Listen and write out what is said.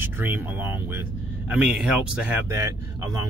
Stream along with. I mean, it helps to have that along.